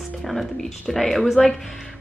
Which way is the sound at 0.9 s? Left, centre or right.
Centre.